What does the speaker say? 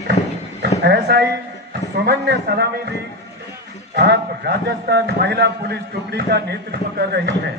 ऐसा ही सुमन ने सलामी दी। आप राजस्थान महिला पुलिस टुकड़ी का नेतृत्व कर रही हैं।